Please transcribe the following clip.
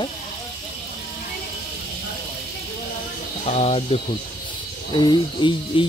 আর দেখুন এই এই এই।